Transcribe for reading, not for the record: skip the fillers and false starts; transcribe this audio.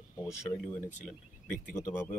অবসরাইলিও এনেছিলেন, ব্যক্তিগতভাবে।